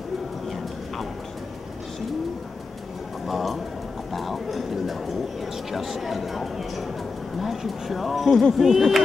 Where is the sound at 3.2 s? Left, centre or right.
Centre.